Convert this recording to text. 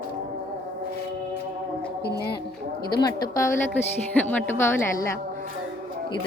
പിന്നെ ഇത് മട്ടുപ്പാവില കൃഷി, മട്ടുപ്പാവിലല്ല ഇത്.